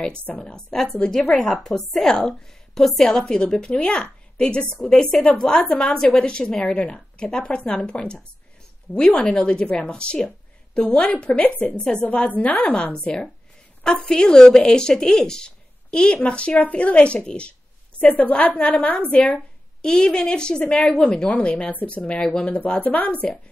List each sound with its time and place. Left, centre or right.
0.4 s a woman's voice: centre
12.9 s a woman's voice: centre; by 23.3 s left